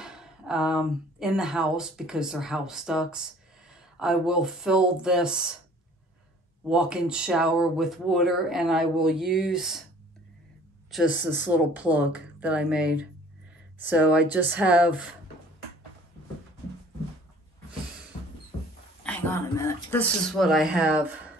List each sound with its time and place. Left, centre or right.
0.0 s speech: centre
6.7 s speech: centre
11.1 s speech: left
11.4 s speech: centre
19.0 s speech: centre